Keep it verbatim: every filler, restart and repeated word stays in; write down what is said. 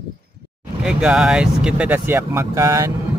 Okay guys, kita dah siap makan.